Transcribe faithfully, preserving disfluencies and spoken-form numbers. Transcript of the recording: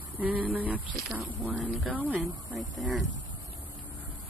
And I actually got one going right there.